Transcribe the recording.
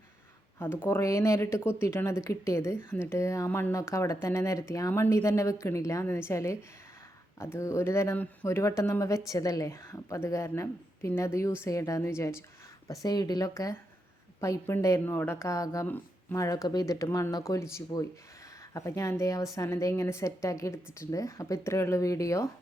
അത് കുറേ നേരമിട്ട് കൊത്തിയിട്ടാണ് അത് കിട്ടിയത്. എന്നിട്ട് ആ മണ്ണൊക്കെ അവിടെ തന്നെ നിരത്തി. ആ മണ്ണിൽ തന്നെ വെക്കണില്ല, എന്ന് വെച്ചാൽ അത് ഒരു തരം ഒരു വട്ടം നമ്മൾ വെച്ചതല്ലേ, അപ്പോൾ അത് കാരണം പിന്നെ അത് യൂസ് ചെയ്യണ്ടെന്ന് വിചാരിച്ചു. അപ്പോൾ സൈഡിലൊക്കെ പൈപ്പ് ഉണ്ടായിരുന്നു, അവിടെയൊക്കെ ആകെ മഴയൊക്കെ പെയ്തിട്ട് മണ്ണൊക്കെ ഒലിച്ച് പോയി. അപ്പോൾ ഞാൻ ദേ അവസാനം ദേ ഇങ്ങനെ സെറ്റാക്കി എടുത്തിട്ടുണ്ട്. അപ്പോൾ ഇത്രയേ ഉള്ളൂ വീഡിയോ.